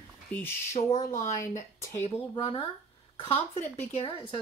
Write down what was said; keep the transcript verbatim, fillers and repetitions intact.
The Shoreline Table Runner. Confident Beginner. It says